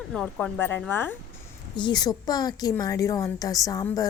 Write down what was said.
ನೋಡ್ಕೊಂಡು ಬರೋಣವಾ. ಈ ಸೊಪ್ಪು ಹಾಕಿ ಮಾಡಿರೋ ಅಂಥ ಸಾಂಬಾರು.